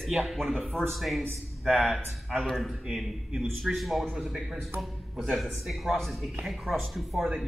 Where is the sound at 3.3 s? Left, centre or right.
Centre.